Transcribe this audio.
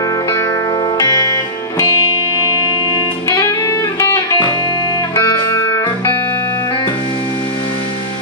(no speech)